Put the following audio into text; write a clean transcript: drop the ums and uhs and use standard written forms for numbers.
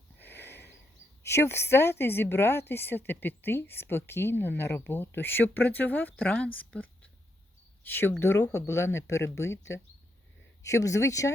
Щоб встати, зібратися та піти спокійно на роботу, щоб працював транспорт, щоб дорога була не перебита, щоб звичайно.